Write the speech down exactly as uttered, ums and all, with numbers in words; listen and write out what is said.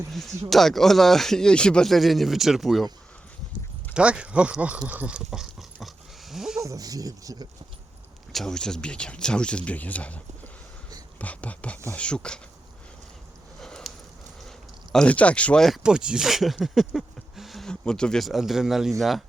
Tak, ona, jej się baterie nie wyczerpują. Tak? Och, och, och, och, och, och. Ona biegnie. Cały czas biegiem, cały czas biegiem. Zaraz. Pa, pa, pa, pa, szuka. Ale tak, szła jak pocisk. Bo to wiesz, adrenalina.